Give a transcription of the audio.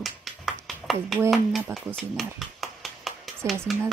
Es buena para cocinar. Se hace una